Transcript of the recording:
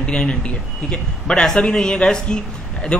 99, 98, ठीक है। बट ऐसा भी नहीं है गाइस कि देखो।